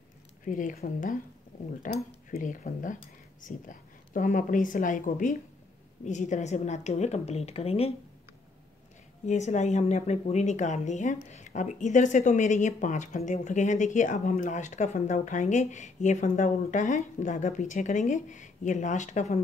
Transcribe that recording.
फिर एक फंदा उल्टा, फिर एक फंदा सीधा। तो हम अपनी सिलाई को भी इसी तरह से बनाते हुए कंप्लीट करेंगे। ये सिलाई हमने अपनी पूरी निकाल ली है। अब इधर से तो मेरे ये 5 फंदे उठ गए हैं। देखिए अब हम लास्ट का फंदा उठाएंगे। ये फंदा उल्टा है, धागा पीछे करेंगे, ये लास्ट का फंदा।